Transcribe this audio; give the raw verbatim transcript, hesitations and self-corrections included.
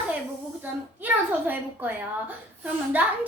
해보고 그다음 일어서서 해볼 거예요. 그럼 먼저.